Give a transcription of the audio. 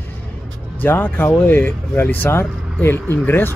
Ya acabo de realizar el ingreso.